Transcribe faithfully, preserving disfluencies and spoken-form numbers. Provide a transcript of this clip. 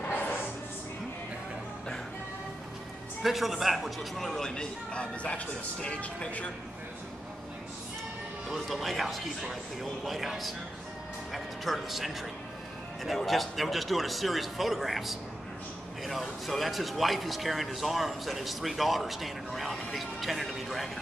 Picture on the back, which looks really, really neat, um, is actually a staged picture. It was the lighthouse keeper at the old lighthouse back at the turn of the century, and they were just they were just doing a series of photographs, you know. So that's his wife he's carrying his arms, and his three daughters standing around him, and he's pretending to be dragging.